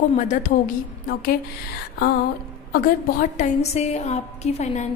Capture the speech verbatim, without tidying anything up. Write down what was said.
मदद होगी। ओके, अगर बहुत टाइम से आपकी फाइनेंस।